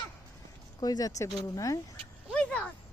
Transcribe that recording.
কই যাচ্ছে গরু? নাই। কই যাও?